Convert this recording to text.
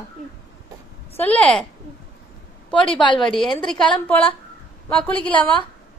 சொல்லு. போடி பால்வாடி, எந்திரி கிளம்பு போலாம். வா குளிக்கலாம் வா.